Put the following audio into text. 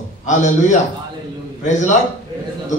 Hallelujah. Praise Lord.